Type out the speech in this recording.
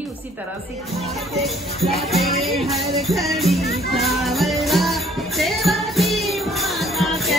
उसी तरह से। हर घड़ी।